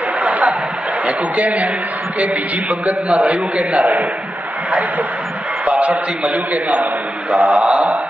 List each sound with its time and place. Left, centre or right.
0.2 s a sound: right
1.4 s a man's voice: right
2.7 s a man's voice: right
6.3 s a man's voice: right